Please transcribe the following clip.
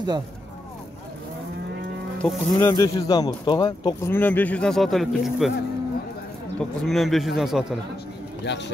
9 million 500 dan bo'pti, tog'a. 9 million 500 dan sotilibdi jupi. 9 million 500 dan sotilibdi. Yaxshi.